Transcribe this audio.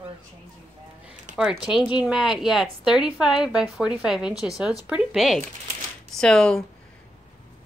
Or a changing mat. Or a changing mat. Yeah, it's 35 by 45 inches, so it's pretty big. So